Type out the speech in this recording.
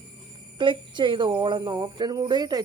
Click ചെയ്ത് all എന്ന option കൂടി.